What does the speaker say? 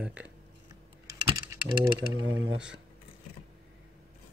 Так, вот она у нас.